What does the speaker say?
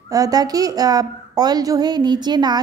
ताकि ऑयल जो है नीचे ना।